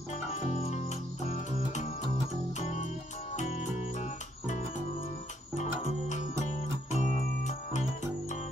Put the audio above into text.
(no speech)